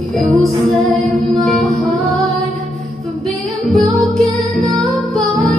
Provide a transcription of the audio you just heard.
You saved my heart from being broken apart.